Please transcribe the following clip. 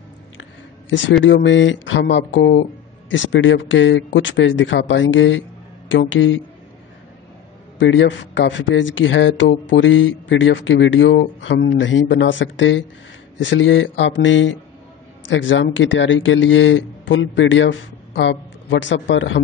इस वीडियो में हम आपको इस पीडीएफ के कुछ पेज दिखा पाएंगे, क्योंकि पीडीएफ काफ़ी पेज की है तो पूरी पीडीएफ की वीडियो हम नहीं बना सकते। इसलिए आपने एग्ज़ाम की तैयारी के लिए फुल पीडीएफ आप व्हाट्सएप पर हम।